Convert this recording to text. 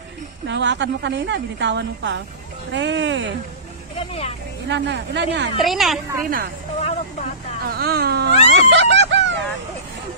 Nahawakan mo kanina, binitawan mo pa. Three. Ilan na? Ilan yan? Three na. Three na. Tawawag bata. Oo.